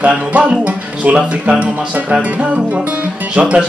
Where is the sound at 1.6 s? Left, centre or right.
Right.